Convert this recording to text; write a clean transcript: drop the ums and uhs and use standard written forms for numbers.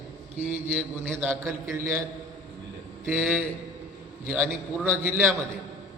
की जे गुन्हे दाखल केलेले आहेत ते जे आणि पूर्ण जिल्ह्यामध्ये.